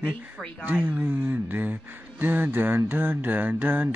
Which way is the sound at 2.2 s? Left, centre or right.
Right.